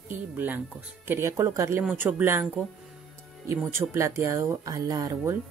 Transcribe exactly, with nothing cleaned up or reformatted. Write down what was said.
y blancos. Quería colocarle mucho blanco y mucho plateado al árbol.